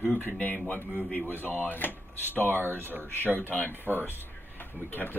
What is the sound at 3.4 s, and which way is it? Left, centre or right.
Speech, left.